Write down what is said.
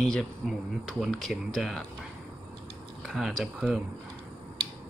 นี่จะหมุนทวนเข็มจะ ค่าจะเพิ่ม